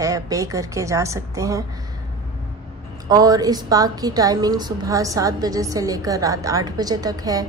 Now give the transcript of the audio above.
पे करके जा सकते हैं। और इस पार्क की टाइमिंग सुबह 7 बजे से लेकर रात 8 बजे तक है।